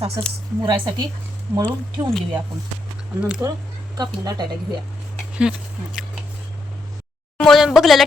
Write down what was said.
असंच मुरायसाठी मळून ठेवून देऊया आपण आणि नंतर कापणी लाटायला घेऊया. बघलेलं.